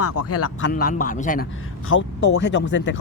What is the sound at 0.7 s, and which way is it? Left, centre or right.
Speech, left.